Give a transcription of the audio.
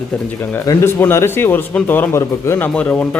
தெரிஞ்சுக்கோங்க. 2 ஸ்பூன் அரிசி 1 ஸ்பூன் துவரம் பருப்புக்கு நம்ம ஒரு 1.5